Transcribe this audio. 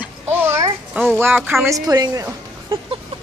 Or Oh wow, Carmen's putting.